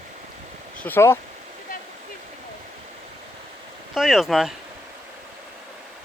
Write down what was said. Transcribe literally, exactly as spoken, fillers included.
Що що? Та я знаю.